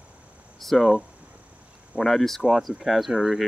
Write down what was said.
So when I do squats with Kasmer over